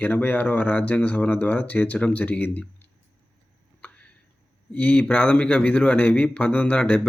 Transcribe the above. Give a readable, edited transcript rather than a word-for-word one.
86వ రాజ్యాంగ సవరణ ద్వారా చేర్చడం జరిగింది. ఈ ప్రాథమిక విధులు అనేవి 1970.